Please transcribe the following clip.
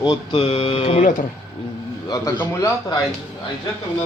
От Аккумулятора. От аккумулятора, а инжектор у нас.